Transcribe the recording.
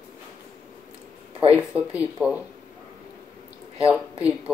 Pray for people, help people.